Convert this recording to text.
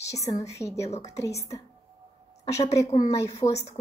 Și să nu fii deloc tristă, așa precum n-ai fost cu